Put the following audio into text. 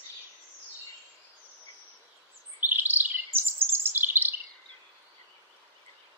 (no speech)